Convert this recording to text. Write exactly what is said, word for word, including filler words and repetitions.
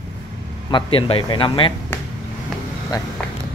Mặt tiền bảy phẩy năm mét. Đây.